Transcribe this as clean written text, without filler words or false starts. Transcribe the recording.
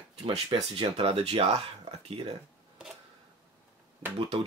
De uma espécie de entrada de ar aqui, né? O botão.